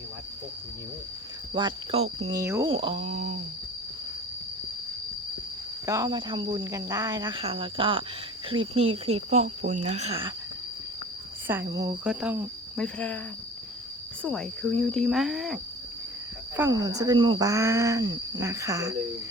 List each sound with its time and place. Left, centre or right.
1.5 s speech: centre
5.8 s speech: centre
11.7 s speech: centre
14.2 s speech: centre
16.6 s speech: centre